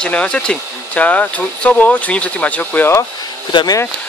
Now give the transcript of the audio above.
세팅. 자, 서보 중립 세팅 마치셨고요. 그 다음에.